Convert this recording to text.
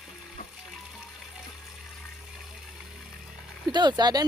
Ito, sa dan.